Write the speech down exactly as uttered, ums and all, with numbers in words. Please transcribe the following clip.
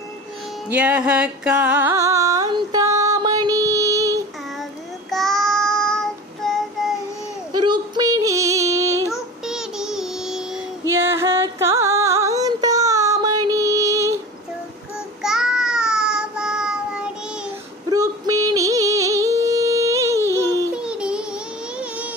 यः कान्तामणि रुक्मिणी यः कान्तामणि रुक्मिणी।